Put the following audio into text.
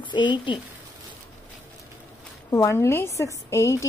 680 only 680.